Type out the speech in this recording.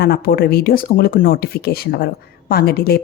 நான் போடுற வீடியோஸ் உங்களுக்கு நோட்டிஃபிகேஷன் வரும். வாங்க டிலே.